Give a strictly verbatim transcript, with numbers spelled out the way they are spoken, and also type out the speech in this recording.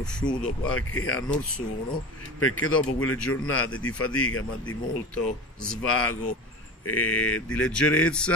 Conosciuto qualche anno or sono, perché dopo quelle giornate di fatica ma di molto svago e di leggerezza.